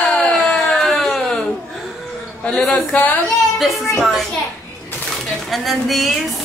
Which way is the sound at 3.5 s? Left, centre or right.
Centre.